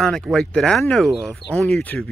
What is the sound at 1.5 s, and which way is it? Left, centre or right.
Speech, centre.